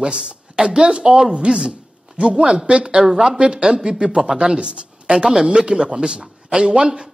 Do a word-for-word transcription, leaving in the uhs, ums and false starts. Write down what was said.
Worse, against all reason, you go and pick a rabid N P P propagandist and come and make him a commissioner. And you want